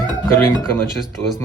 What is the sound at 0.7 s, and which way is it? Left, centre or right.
Speech, centre.